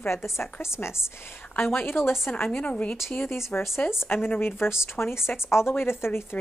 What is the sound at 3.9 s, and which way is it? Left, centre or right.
Speech, left.